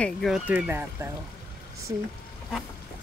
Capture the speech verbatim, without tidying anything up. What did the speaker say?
Can't go through that though. See?